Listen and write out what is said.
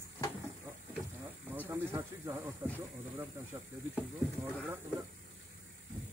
O, no tam jest haczyk, odhaczko. O, dobra, tam siatkę, wyciąg go. O, dobra, dobra.